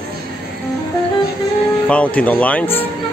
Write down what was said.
Fountain on lines.